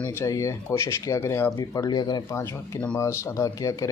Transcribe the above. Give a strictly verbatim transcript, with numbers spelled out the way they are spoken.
चाहिए। कोशिश किया करें, आप भी पढ़ लिया करें, पाँच वक्त की नमाज़ अदा किया करें।